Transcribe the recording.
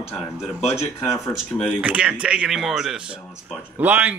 Time that a budget conference committee I can't take any more of this. Balanced budget. Lying.